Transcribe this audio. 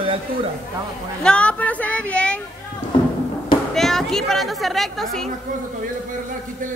De altura. No, pero se ve bien. De aquí parándose recto, sí. Una cosa, todavía le puede arreglar, quítele.